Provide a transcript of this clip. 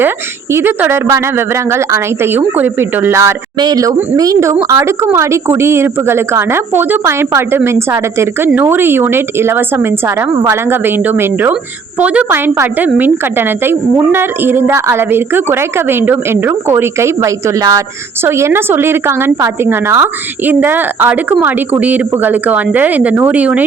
இது தொடர்பான விவரங்கள் அனைத்தையும் குறிப்பிட்டுள்ளார். மேலும் மீண்டும் அடுக்குமாடி குடியிருப்புகளுக்கான பொது பயன்பாட்டு மின்சாரத்திற்கு 100 யூனிட் இலவச மின்சாரம் வழங்க வேண்டும் என்றும், பொது பயன்பாட்டு மின் கட்டணத்தை முன்னர் இருந்த அளவிற்கு குறைக்க வேண்டும் என்றும் கோரிக்கை வைத்துள்ளார். ஸோ என்ன சொல்லியிருக்காங்கன்னு பார்த்தீங்கன்னா, இந்த அடுக்குமாடி குடியிருப்புகளுக்கு வந்து இந்த 100 யூனிட்.